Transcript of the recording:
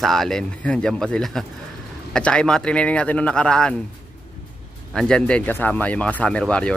Sa Allen. Andiyan pa sila. At saka yung mga training natin nung nakaraan. Andyan din kasama yung mga Summer Warrior.